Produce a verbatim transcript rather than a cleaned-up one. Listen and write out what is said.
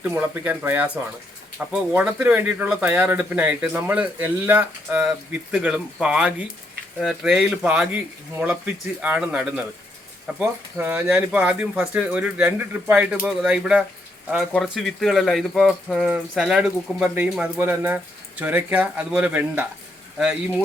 മുളപ്പിക്കാൻ പ്രയാസമാണ്. അപ്പോൾ ഓണത്തിന് വേണ്ടിയിട്ടുള്ള തയ്യാറെടുപ്പിനായിട്ട് നമ്മൾ എല്ലാ ആ, വിത്തുകളും പാകി, ട്രേയിൽ പാകി മുളപ്പിച്ച് ആണ് നടുന്നത്. അപ്പോൾ ഞാനിപ്പോൾ ആദ്യം ഫസ്റ്റ് ഒരു രണ്ട് ട്രിപ്പായിട്ട് ഇപ്പോൾ ദാ ഇവിടെ ആ, കുറച്ച് വിത്തുകളെല്ലാം ഇതിപ്പോൾ സലാഡ് കുക്കുംബറിന്റെയും അതുപോലെ തന്നെ ചൊരക്ക, അതുപോലെ വെണ്ട, ആ, ഈ മൂന്ന്.